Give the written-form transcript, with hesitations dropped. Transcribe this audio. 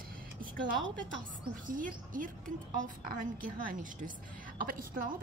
Ich glaube, dass du hier irgend auf ein Geheimnis stößt. Aber ich glaube,